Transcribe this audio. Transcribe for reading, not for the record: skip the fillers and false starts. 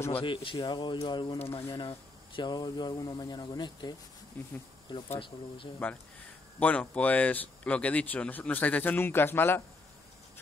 Igual. Si hago yo alguno mañana, si hago yo alguno mañana con este, te lo paso, lo que sea. Vale. Bueno, pues lo que he dicho, nuestra intención nunca es mala.